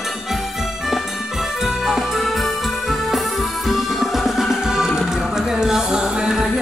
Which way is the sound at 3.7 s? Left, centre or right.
Centre.